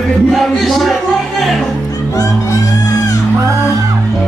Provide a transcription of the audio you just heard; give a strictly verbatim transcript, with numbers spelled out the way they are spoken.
Let this shit right now.